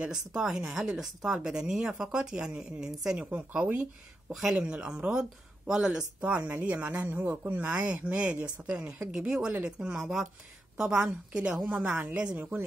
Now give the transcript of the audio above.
الاستطاعة هنا هل الاستطاعة البدنية فقط، يعني إن الإنسان يكون قوي وخالي من الأمراض، ولا الاستطاعة المالية معناها إن هو يكون معاه مال يستطيع أن يحج بيه، ولا الاتنين مع بعض؟ طبعا كلاهما معا، لازم يكون.